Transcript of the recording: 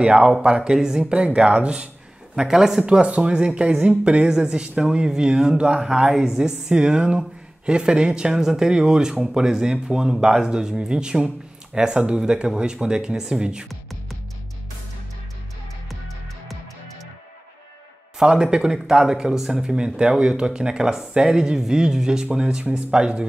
Para aqueles empregados naquelas situações em que as empresas estão enviando a RAIS esse ano referente a anos anteriores, como por exemplo o ano base 2021. Essa dúvida que eu vou responder aqui nesse vídeo. Fala DP Conectado, aqui é o Luciano Pimentel e eu estou aqui naquela série de vídeos respondendo as principais dúvidas.